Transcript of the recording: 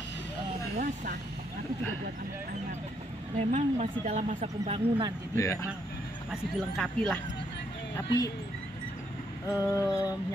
Dewasa, tapi juga buat anak-anak. Memang masih dalam masa pembangunan, jadi memang masih dilengkapi lah. Tapi.